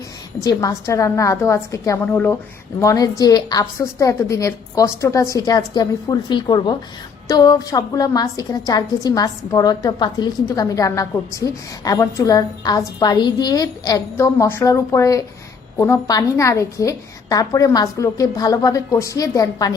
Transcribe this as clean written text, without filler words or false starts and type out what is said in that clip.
যে মাছটা রান্না আদৌ আজকে কেমন হলো, মনের যে আফসোসটা এতদিনের কষ্টটা সেটা আজকে আমি ফুলফিল করব। তো সবগুলো মাছ এখানে 4 কেজি মাছ বড় একটা পাতিলে কিন্তু আমি রান্না করছি এবং চুলার আঁচ বাড়িয়ে দিয়ে একদম মশলার উপরে কোনো পানি না রেখে তারপরে মাছগুলোকে ভালোভাবে কষিয়ে দেন পানি।